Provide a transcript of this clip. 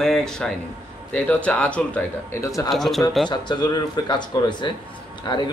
অনেক শাইনিং। তো এটা হচ্ছে আঁচলটা, এটা হচ্ছে আঁচলটা, সাচ্চা জরির উপরে কাজ করা হয়েছে। আর এগুলো।